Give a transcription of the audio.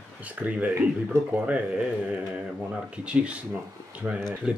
Scrive il libro Cuore è monarchicissimo, cioè le